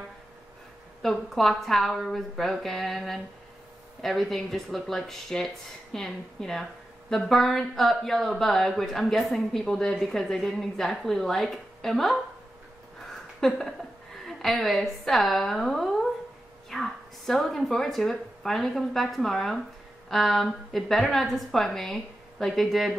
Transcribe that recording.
The clock tower was broken and everything just looked like shit. And, you know, the burnt up yellow bug, which I'm guessing people did because they didn't exactly like Emma. Anyway, so yeah, so looking forward to it. Finally comes back tomorrow. It better not disappoint me like they did.